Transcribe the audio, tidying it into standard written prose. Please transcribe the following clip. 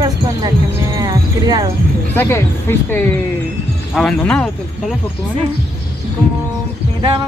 Es con la que me ha criado. O sea que fuiste abandonado tal vez por tu mamá. Sí, como miraron.